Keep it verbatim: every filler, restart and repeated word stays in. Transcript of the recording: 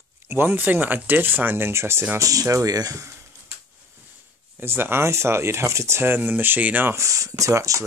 One thing that I did find interesting, I'll show you, is that I thought you'd have to turn the machine off to actually